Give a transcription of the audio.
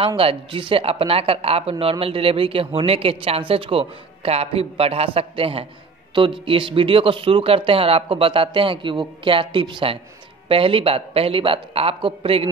बताऊंगा जिसे अपनाकर आप नॉर्मल डिलीवरी के होने के चांसेज को काफ़ी बढ़ा सकते हैं। तो इस वीडियो को शुरू करते हैं और आपको बताते हैं कि वो क्या टिप्स हैं। पहली बात आपको।